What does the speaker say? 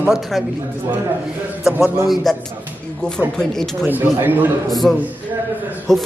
About traveling this thing. It's about knowing that you go from point A to point B. So hopefully.